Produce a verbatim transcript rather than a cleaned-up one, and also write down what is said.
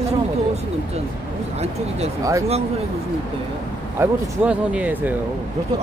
오십 미터 훨씬 넘지 않습니까? 안쪽이지 않습니까? 아이- 중앙선에서 오십 미터예요. 아이부터 중앙선이에서요. 그렇죠.